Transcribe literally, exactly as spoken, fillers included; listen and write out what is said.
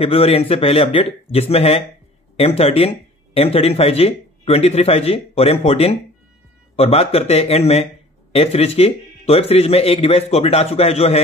फरवरी and से पहले update, जिसमें है M thirteen, M thirteen five G, twenty three five G और एम फोर्टीन। और बात करते हैं एंड में एफ सीरीज की, तो एफ सीरीज में एक डिवाइस को अपडेट आ चुका है जो है।